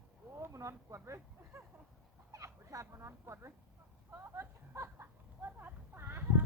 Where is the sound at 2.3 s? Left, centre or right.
Right.